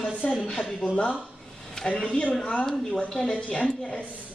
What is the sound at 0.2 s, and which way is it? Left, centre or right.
Speech, centre.